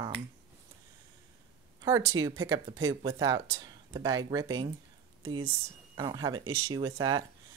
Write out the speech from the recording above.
Hard to pick up the poop without the bag ripping. These, I don't have an issue with that.